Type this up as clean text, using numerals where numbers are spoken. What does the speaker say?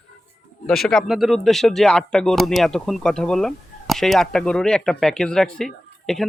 দর্শক, আপনাদের উদ্দেশ্যে যে 8টা গরু নিয়ে এতক্ষণ কথা বললাম, সেই 8টা গরুরই একটা প্যাকেজ রাখছি। এখান।